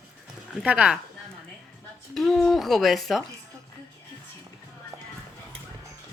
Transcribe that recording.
은탁아, 뿌 그거 왜 했어?